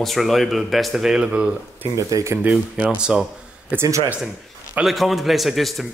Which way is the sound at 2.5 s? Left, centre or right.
Centre.